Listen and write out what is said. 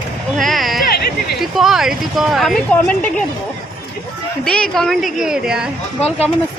ও হ্যাঁ, তুই কর, তুই কর। আমি কমেন্টে গিয়ে দেবো। দে, কমেন্টে গিয়ে দে। বল কেমন আছিস?